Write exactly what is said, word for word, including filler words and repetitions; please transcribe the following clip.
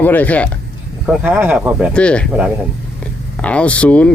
บ่ได้แพ้ เครื่องค้าครับเขาแปด เต้ เวลาไม่ทัน เอาศูนย์